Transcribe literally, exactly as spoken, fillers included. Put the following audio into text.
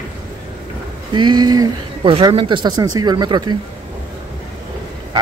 Y pues realmente está sencillo el metro aquí.